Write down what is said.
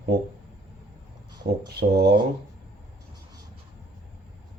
6 6 2